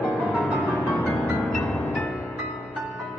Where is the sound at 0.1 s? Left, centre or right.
Centre.